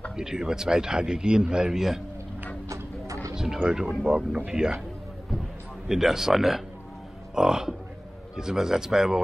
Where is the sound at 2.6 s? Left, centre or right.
Right.